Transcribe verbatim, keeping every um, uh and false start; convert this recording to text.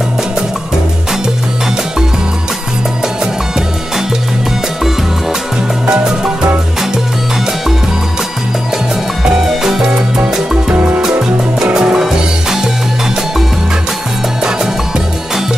(no speech)